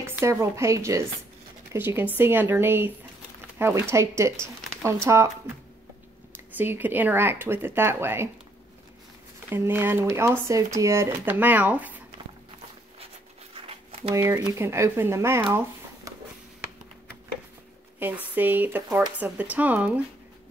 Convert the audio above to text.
Several pages because you can see underneath how we taped it on top, so you could interact with it that way. And then we also did the mouth, where you can open the mouth and see the parts of the tongue.